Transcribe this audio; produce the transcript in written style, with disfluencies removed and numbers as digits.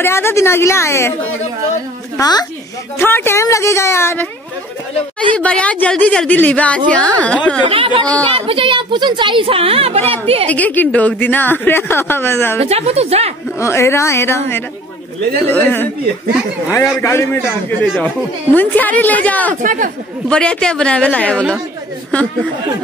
आधा दिन अगला आए। हाँ थोड़ा टाइम लगेगा यार। जी बरियात जल्दी जल्दी लीबा आज। हाँ बजे यहाँ पूछन चाहिए था। हाँ बरियात एक किन ढोक दिना। जा तो जा। हेरा हेरा हेरा। ले जा ले जा। हाँ यार गाड़ी में डाल के ले जाओ। मुंशियारी ले जाओ। बरियात बनावे लाया बोलो।